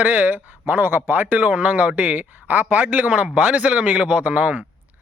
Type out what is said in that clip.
సరే, మనం ఒక పార్టీలో ఉన్నాం కాబట్టి ఆ పార్టీలకు మనం బానిసలుగా మిగిలిపోతున్నాం.